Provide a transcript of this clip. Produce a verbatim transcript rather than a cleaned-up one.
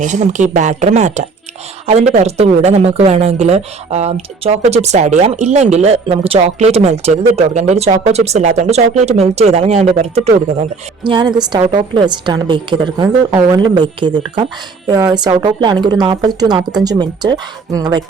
ശേഷം നമുക്ക് ഈ ബാറ്റർ മാറ്റാം. അതിന്റെ പുറത്ത് കൂടെ നമുക്ക് വേണമെങ്കിൽ choco chips add ചെയ്യാം. ഇല്ലെങ്കിൽ നമുക്ക് ചോക്ലേറ്റ് മെൽറ്റ് ചെയ്തത് ഇട്ട് കൊടുക്കാം. എന്റെ ഒരു ചോക്കോ ചിപ്സ് ഇല്ലാത്തതുകൊണ്ട് ചോക്ലേറ്റ് മെൽറ്റ് ചെയ്താണ് ഞാൻ എന്റെ പുറത്ത് ഇട്ട് കൊടുക്കുന്നത്. ഞാനിത് സ്റ്റൗ ടോപ്പിൽ വെച്ചിട്ടാണ് ബേക്ക് ചെയ്തെടുക്കുന്നത്. ഓവനിലും ബേക്ക് ചെയ്തെടുക്കാം. സ്റ്റൗ ടോപ്പിലാണെങ്കിൽ ഒരു നാൽപ്പത് ടു നാൽപ്പത്തഞ്ച് മിനിറ്റ് വെക്കാം.